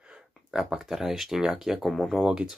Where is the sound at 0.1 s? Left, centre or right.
Centre.